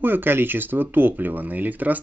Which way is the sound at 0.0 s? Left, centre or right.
Right.